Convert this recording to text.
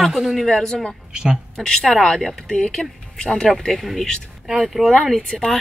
Kod Univerzuma? Šta? Znači šta radi apoteke? Šta vam treba apotekama? Ništa. Rade prodavnice, pa.